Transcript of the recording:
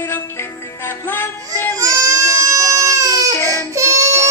Little things that love them.